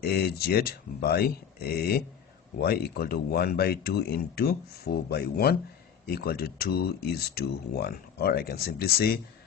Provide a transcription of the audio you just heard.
AZ by AY equal to 1 by 2 into 4 by 1 equal to 2 is to 1, or I can simply say